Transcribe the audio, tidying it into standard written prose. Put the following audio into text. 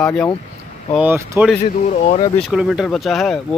आ गया हूँ और थोड़ी सी दूर और है, 20 किलोमीटर बचा है। वो।